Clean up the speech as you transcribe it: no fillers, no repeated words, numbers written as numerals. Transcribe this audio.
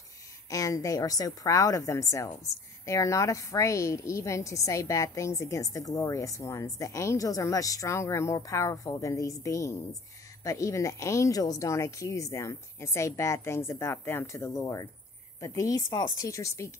And they are so proud of themselves. They are not afraid even to say bad things against the glorious ones. The angels are much stronger and more powerful than these beings. But even the angels don't accuse them and say bad things about them to the Lord. But these false teachers speak